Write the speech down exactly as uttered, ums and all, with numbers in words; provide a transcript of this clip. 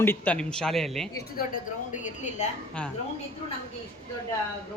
ಇತ್ತ ನಿಮ್ಮ ಶಾಲೆಯಲ್ಲಿ? ಇಷ್ಟು ದೊಡ್ಡ ಗ್ರೌಂಡ್ ಇರಲಿಲ್ಲ. ಹಾ. ಗ್ರೌಂಡ್ ಇದ್ರೂ ನಮಗೆ ಇಷ್ಟು ದೊಡ್ಡ.